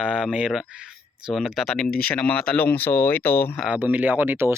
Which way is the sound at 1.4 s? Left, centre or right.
Centre.